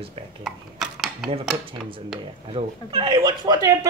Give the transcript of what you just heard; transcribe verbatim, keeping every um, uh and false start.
Back in here. Never put tens in there at all. Okay. Hey, what's what happened?